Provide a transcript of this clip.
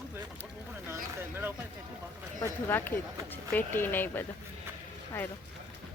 બધું રાખી દીધું છે, પેટી ને એ બધું. આયરો.